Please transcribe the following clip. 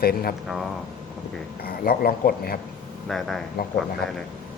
ครับ อ๋อโอเค ลองกดไหมครับ ได้ได้ ลองกดนะครับ ได้เลย